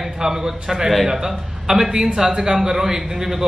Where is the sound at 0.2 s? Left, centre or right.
Centre.